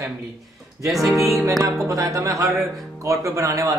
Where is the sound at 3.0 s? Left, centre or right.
Right.